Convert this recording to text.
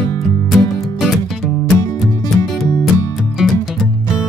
(no speech)